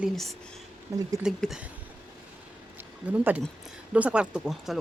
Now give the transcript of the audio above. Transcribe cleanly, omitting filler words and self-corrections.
Linis. Nagligpit-ligpit. Ganun pa din. Doon sa kwarto ko, sa loob.